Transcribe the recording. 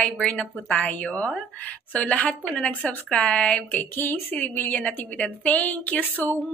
Na po tayo. So, lahat po na nag-subscribe kay Casey Revilla Natividad, thank you so